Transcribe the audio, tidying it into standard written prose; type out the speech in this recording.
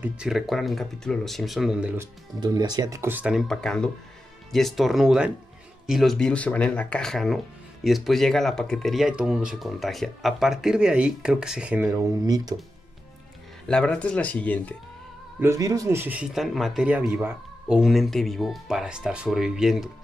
Si recuerdan un capítulo de Los Simpson donde asiáticos están empacando y estornudan y los virus se van en la caja, ¿no? Y después llega la paquetería y todo el mundo se contagia. A partir de ahí creo que se generó un mito. La verdad es la siguiente. Los virus necesitan materia viva o un ente vivo para estar sobreviviendo.